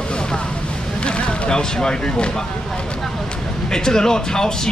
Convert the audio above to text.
要死我一堆五百。哎，这个肉超细。